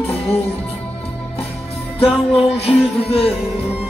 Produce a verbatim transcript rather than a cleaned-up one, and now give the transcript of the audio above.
Do mundo, tão longe de Deus.